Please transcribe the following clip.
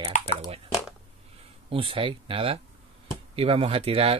Pero bueno. Un 6, nada. Y vamos a tirar.